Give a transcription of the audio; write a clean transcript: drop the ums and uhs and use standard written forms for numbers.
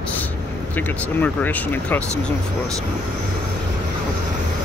I think it's Immigration and Customs Enforcement.